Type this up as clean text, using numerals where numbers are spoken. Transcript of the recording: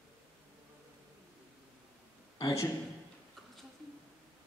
Action.